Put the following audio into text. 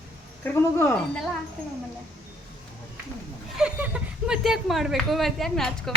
ಕರ್ಕೊಂಬೋಗು. ಇದನ್ನೆಲ್ಲ ಹಾಕ್ತೀವಿ ಆಮೇಲೆ. ಮತ್ತೆ ಯಾಕೆ ಮಾಡಬೇಕು? ಮತ್ತೆ ಯಾಕೆ ನಾಚ್ಕೋ?